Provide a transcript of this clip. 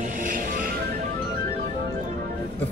The